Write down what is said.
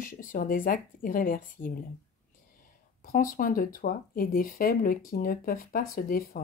Sur des actes irréversibles. Prends soin de toi et des faibles qui ne peuvent pas se défendre.